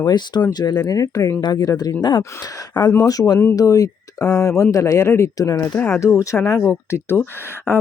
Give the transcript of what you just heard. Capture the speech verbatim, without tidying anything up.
White stone ಜ್ಯುವೆಲರಿನೇ trend ಆಗಿರೋದ್ರಿಂದ almost ಒಂದು ಇತ್ತು, ಒಂದಲ್ಲ, ಎರಡಿತ್ತು ನನ್ನ ಹತ್ರ. ಅದು ಚೆನ್ನಾಗಿ ಹೋಗ್ತಿತ್ತು.